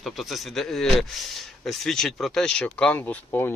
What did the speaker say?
Тобто це свідчить про те, що канбус повністю.